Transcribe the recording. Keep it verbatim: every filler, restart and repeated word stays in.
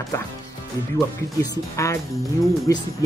Epi w ap klike sou Add New Recipient.